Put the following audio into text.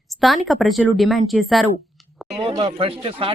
స్థానిక ప్రజలు డిమాండ్ చేశారు. ఫస్ట్.